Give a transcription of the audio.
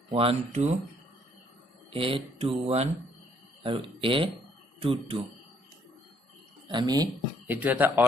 12, A21 আৰু A22। আমি এইটো এটা।